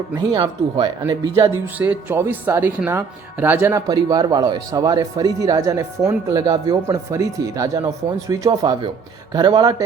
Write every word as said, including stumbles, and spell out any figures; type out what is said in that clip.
નહીં આવતું હોય. અને બીજા દિવસે ચોવીસ તારીખના રાજાના પરિવારવાળાએ સવારે ફરીથી રાજાને ફોન લગાવ્યો, પણ ફરીથી રાજાનો phone switch off આવ્યો. ઘરવાળા.